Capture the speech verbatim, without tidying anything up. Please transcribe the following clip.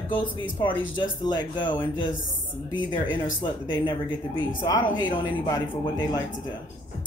Go to these parties just to let go and just be their inner slut that they never get to be. So I don't hate on anybody for what they like to do.